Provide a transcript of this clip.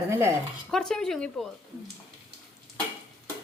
അല്ലേ? കുറച്ച് കഴിയുമ്പോൾ ചുങ്ങി പോകും.